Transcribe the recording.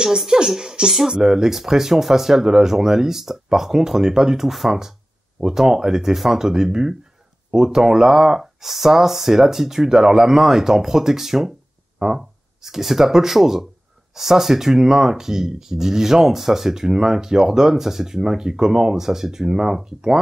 Je respire, je suis... L'expression faciale de la journaliste, par contre, n'est pas du tout feinte. Autant elle était feinte au début, autant là, ça, c'est l'attitude. Alors la main est en protection, hein, c'est à peu de choses. Ça, c'est une main qui diligente, ça, c'est une main qui ordonne, ça, c'est une main qui commande, ça, c'est une main qui pointe.